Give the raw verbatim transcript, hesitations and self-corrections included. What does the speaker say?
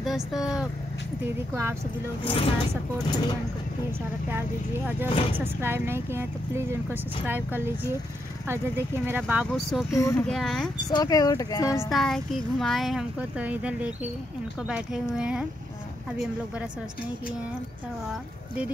दोस्तों दीदी को आप सभी लोग ढेर सारा सपोर्ट करिए, उनको ढेर सारा प्यार दीजिए। और जो लोग सब्सक्राइब नहीं किए हैं तो प्लीज़ उनको सब्सक्राइब कर लीजिए। और इधर देखिए मेरा बाबू सो के उठ गया है, सो के उठ गया, सोचता है कि घुमाए हमको, तो इधर लेके इनको बैठे हुए हैं। अभी हम लोग ब्रश व्रश नहीं किए हैं। तो दीदी।